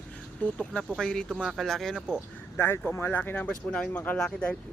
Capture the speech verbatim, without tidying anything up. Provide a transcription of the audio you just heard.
Tutok na po kayo rito, mga kalaki. Ano po? Dahil po ang mga lucky numbers po namin, mga kalaki, dahil